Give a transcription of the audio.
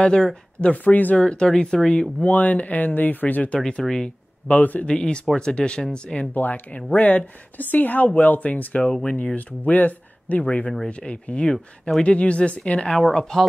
Rather, the Freezer 33 1 and the Freezer 33, both the eSports editions in black and red, to see how well things go when used with the Raven Ridge APU. Now, we did use this in our Apollo.